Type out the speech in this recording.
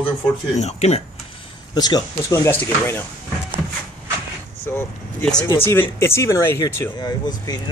2014. No, come here. Let's go. Let's go investigate right now. So it's even right here too. Yeah, it was.